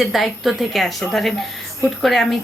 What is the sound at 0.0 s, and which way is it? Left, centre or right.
A woman's voice, centre.